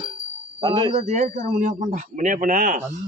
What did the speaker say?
வந்து ஏற்கிற முனியப்பன்டா. முனியப்பனா?